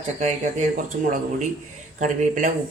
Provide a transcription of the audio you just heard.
പച്ചക്കായ്ക്കകത്ത് ഞാൻ കുറച്ച് മുളക് പൊടി, കറിവേപ്പില,